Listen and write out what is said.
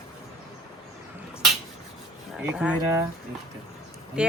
एक मेरा, एक तेरा।